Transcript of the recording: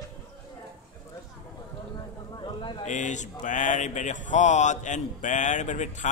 It's very, very hot and very, very.